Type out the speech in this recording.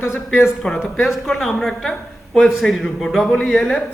হচ্ছে পেস্ট করা। তো পেস্ট করলে আমরা একটা ওয়েবসাইটে ঢুকবো, WLF।